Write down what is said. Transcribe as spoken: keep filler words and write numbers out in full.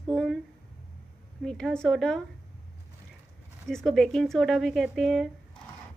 Spoon मीठा soda, जिसको baking soda भी कहते हैं।